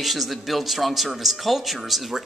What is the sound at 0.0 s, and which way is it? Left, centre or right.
Speech, centre.